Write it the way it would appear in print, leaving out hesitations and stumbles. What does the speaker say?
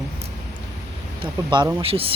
তারপর 12 মাসের।